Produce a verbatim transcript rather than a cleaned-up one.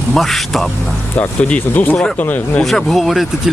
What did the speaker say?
Масштабна. Так, то дійсно, в двох словах то не, не Уже б говорити.